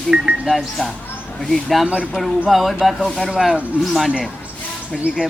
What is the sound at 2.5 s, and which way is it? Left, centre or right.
Speech, centre.